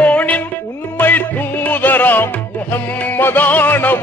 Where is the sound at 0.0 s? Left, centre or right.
Centre.